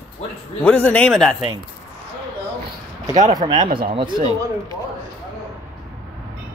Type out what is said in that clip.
What is the name of that thing? I don't know. I got it from Amazon. Let's see. You're the one who bought it. I don't.